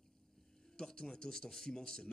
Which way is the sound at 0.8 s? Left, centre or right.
Centre.